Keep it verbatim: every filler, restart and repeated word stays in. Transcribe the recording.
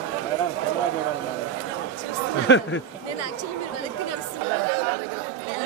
నేను యాక్చువల్లీ మీరు వెనక్కి నడుస్తున్నాను.